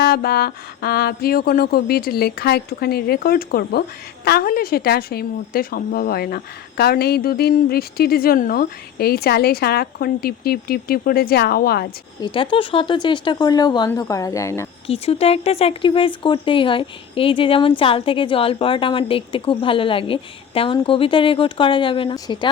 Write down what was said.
বা প্রিয় কোনো কবির লেখা একটুখানি রেকর্ড করব, তাহলে সেটা সেই মুহূর্তে সম্ভব হয় না। কারণ এই দুদিন বৃষ্টির জন্য এই চালে সারাক্ষণ টিপ টিপ টিপ টিপ করে যে আওয়াজ, এটা তো শত চেষ্টা করলেও বন্ধ করা যায় না। কিছু তো একটা স্যাক্রিফাইস করতেই হয়। এই যে যেমন চাল থেকে জল পড়াটা আমার দেখতে খুব ভালো লাগে, তেমন কবিতা রেকর্ড করা যাবে না, সেটা।